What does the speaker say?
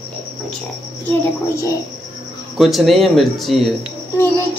कुछ है, ये देखो, ये कुछ नहीं है, मिर्ची है।